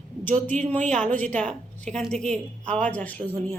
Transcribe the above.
জ্যোতির্ময়ী আলো যেটা, সেখান থেকে আওয়াজ আসলো, ধ্বনি।